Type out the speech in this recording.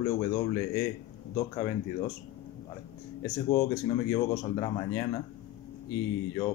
WWE 2K22, ¿vale? Ese juego que, si no me equivoco, saldrá mañana y yo